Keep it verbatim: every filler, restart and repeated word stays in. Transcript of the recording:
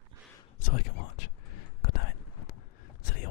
So I can watch. God damn it. Silly.